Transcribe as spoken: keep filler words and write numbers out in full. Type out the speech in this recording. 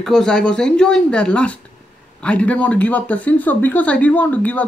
Because I was enjoying that lust. I didn't want to give up the sin. So because I didn't want to give up